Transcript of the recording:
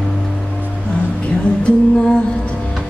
War kalte Nacht.